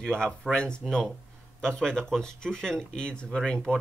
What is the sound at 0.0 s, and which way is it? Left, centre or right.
Speech, centre.